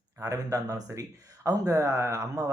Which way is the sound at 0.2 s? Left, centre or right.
Right.